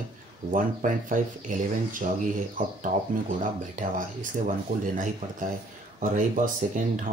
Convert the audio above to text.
1.5 11 जॉगी है और टॉप में घोड़ा बैठा हुआ है, इसलिए 1 को लेना ही पड़ता है। और रही बात सेकेंड।